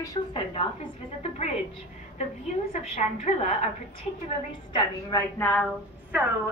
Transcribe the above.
Official send-off is visit the bridge. The views of Chandrila are particularly stunning right now. So,